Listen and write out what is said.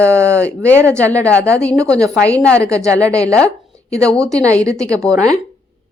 வேறு ஜல்லடை, அதாவது இன்னும் கொஞ்சம் ஃபைனாக இருக்க ஜல்லடையில் இதை ஊற்றி நான் இருத்திக்க போகிறேன்.